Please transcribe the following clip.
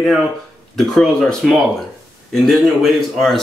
Down, the curls are smaller. And then your waves are